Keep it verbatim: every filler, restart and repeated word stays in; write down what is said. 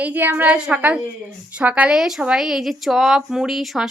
এই যে আমরা সকাল সকালে সবাই এই যে চপ, মুড়ি, শসা।